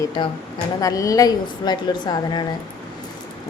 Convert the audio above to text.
കേട്ടോ. കാരണം നല്ല യൂസ്ഫുൾ ആയിട്ടുള്ളൊരു സാധനമാണ്.